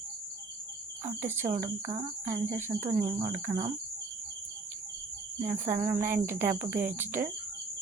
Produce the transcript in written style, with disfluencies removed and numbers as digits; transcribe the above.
ഒട്ടിച്ച് കൊടുക്കുക. അതിനുശേഷം തുന്നിയും കൊടുക്കണം. അവസാനം നമ്മൾ എൻഡ് ടാപ്പ് ഉപയോഗിച്ചിട്ട്.